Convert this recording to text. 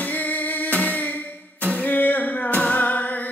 Fear not.